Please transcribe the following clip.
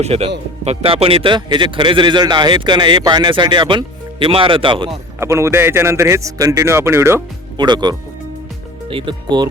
औषधं फक्त आपण इथं ह्याचे खरेच रिझल्ट आहेत का नाही हे पाहण्यासाठी आपण हे मारत आहोत. आपण उद्या याच्यानंतर हेच कंटिन्यू आपण व्हिडिओ पुढं करू. तर इथं कोर.